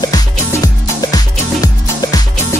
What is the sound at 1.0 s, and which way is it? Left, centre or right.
Music, centre.